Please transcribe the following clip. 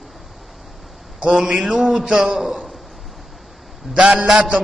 قوم لوط دا الله.